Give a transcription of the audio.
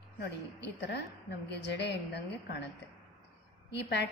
ನೋಡಿ, ಈ ಥರ ನಮಗೆ ಜಡೆ ಹೆಣ್ದಂಗೆ ಕಾಣುತ್ತೆ. ಈ.